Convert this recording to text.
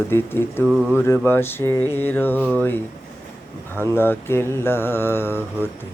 যদি তিতুর বাঁশের ওই ভাঙা কেল্লা হতে।